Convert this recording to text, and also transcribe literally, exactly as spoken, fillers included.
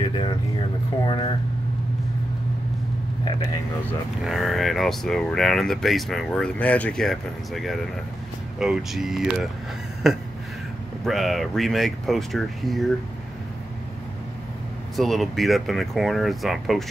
Down here in the corner. Had to hang those up. All right, also we're down in the basement where the magic happens. I got an uh, O G uh, uh, remake poster here. It's a little beat up in the corner. It's on poster.